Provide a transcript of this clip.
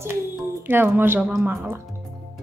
Evo, može ova mala.